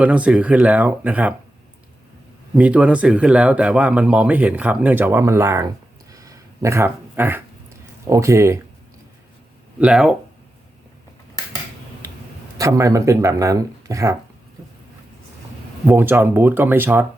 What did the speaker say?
ตัวหนังสือขึ้นแล้วนะครับ มีตัวหนังสือขึ้นแล้ว แต่ว่ามันมองไม่เห็นครับ เนื่องจากว่ามันลาง นะครับอ่ะ โอเค แล้ว ทำไมมันเป็นแบบนั้นนะครับ วงจรบูตก็ไม่ช็อต